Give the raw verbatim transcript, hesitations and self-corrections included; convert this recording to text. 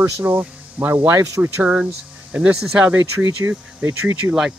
Personal, my wife's returns, and this is how they treat you. They treat you like